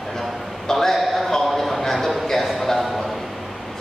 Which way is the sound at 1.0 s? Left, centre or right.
Centre.